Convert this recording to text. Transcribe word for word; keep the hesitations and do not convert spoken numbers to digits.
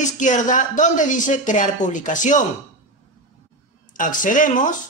Izquierda donde dice crear publicación. Accedemos.